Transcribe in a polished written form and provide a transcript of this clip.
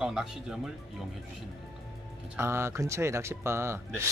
가까운 낚시점을 이용해 주시는 것도 괜찮아요. 아, 근처에 낚시바. 네.